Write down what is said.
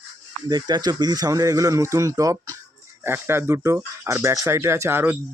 দেখতে পাচ্ছ পিসি সাউন্ডের এগুলো নতুন টপ, একটা দুটো, আর ব্যাক সাইডে আছে আরও।